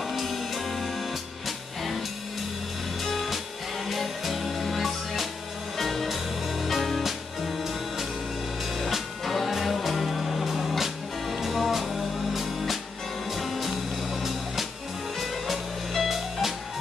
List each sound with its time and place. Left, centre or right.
0.1 s music: centre
3.0 s music: centre